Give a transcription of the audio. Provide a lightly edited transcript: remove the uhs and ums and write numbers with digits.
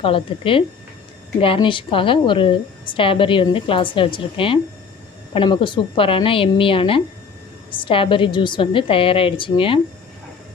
காலத்துக்கு கார்னிஷ்காக ஒரு ஸ்ட்ராபெர்ரி வந்து கிளாஸில் வச்சுருக்கேன். இப்போ நமக்கு சூப்பரான எம்மியான ஸ்ட்ராபெர்ரி ஜூஸ் வந்து தயாராகிடுச்சுங்க.